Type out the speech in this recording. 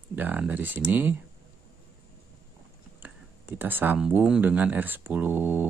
Dan dari sini kita sambung dengan R10.